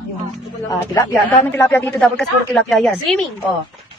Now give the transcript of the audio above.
Yung tilapia. Ang daming tilapia dito. Dapat kasi puro tilapia yan. Swimming. Oh.